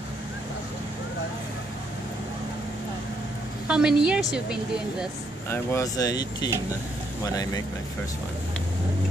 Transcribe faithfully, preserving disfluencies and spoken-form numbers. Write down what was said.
How many years you've been doing this? I was eighteen when I make my first one.